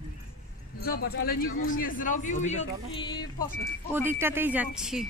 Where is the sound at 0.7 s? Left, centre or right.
Left; by 3.4 s centre.